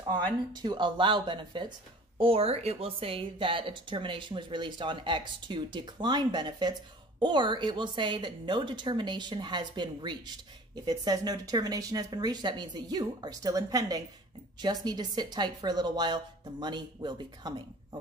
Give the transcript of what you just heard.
On to allow benefits, or it will say that a determination was released on X to decline benefits, or it will say that no determination has been reached. If it says no determination has been reached, that means that you are still in pending and just need to sit tight for a little while. The money will be coming.